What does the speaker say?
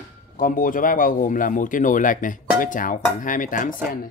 Combo cho bác bao gồm là một cái nồi lạch này, có cái chảo khoảng 28 cm này.